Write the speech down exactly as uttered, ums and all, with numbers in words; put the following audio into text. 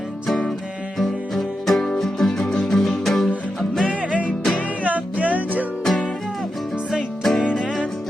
ချင်တယ်အမေအိမ်ပြေးကပြန်ချင်နေတဲ့စိတ်တွေနဲ့။